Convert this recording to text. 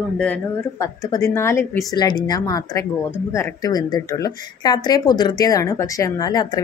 കൊണ്ട് തന്നെ ഒരു 10-14 വിസിലടിഞ്ഞാൽ മാത്രമേ ഗോതമ്പ് കറക്റ്റ് വെന്തിട്ടുള്ളൂ. രാത്രിയെ പുതിർത്തിയതാണ്, പക്ഷേ എന്നാലും അത്ര.